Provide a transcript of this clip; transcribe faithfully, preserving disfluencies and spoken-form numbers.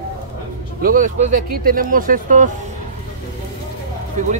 Luego después de aquí tenemos estos figuritas.